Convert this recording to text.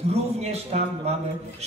Również tam mamy.